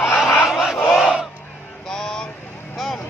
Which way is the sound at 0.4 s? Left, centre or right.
Centre.